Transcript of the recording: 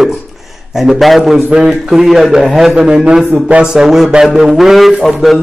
And the Bible is very clear that heaven and earth will pass away, but the word of the